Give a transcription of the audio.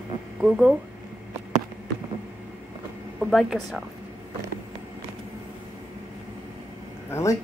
Google or Microsoft? I like.